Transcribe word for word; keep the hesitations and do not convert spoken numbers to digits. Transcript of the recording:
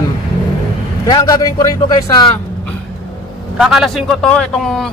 Kaya ang gagawin ko rito guys, ha, kakalasin ko to, itong